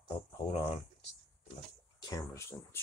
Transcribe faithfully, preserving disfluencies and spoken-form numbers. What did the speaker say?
Oh, hold on. My camera's done.